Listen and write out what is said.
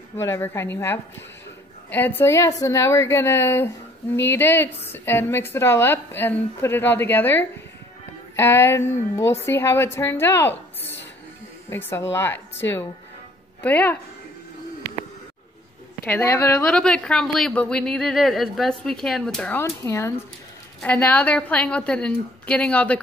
Whatever kind you have. And so yeah, so now we're gonna knead it and mix it all up and put it all together, and we'll see how it turns out. Makes a lot too. But yeah. Okay, they have it a little bit crumbly, but we kneaded it as best we can with our own hands. And now they're playing with it and getting all the